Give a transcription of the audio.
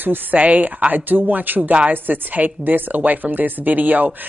To say, I do want you guys to take this away from this video.